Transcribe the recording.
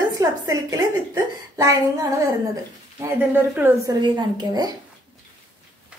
Slub സിൽക്കിൽ with lining ആണ് വരുന്നത്. ഞാൻ ഇതിന്റെ ഒരു ക്ലോസർ വ്യൂ കാണിക്കാവേ.